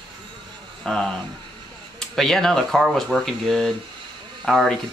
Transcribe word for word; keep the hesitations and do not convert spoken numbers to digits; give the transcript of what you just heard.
Um, but yeah, no, the car was working good. I already could.